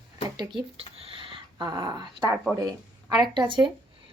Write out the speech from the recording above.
একটা গিফট। তারপরে আরেকটা আছে।